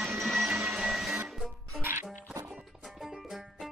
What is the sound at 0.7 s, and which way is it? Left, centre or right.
Music, centre.